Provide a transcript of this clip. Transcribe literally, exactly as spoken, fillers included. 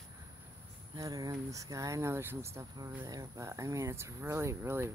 that are in the sky. I know there's some stuff over there, but I mean, it's really, really,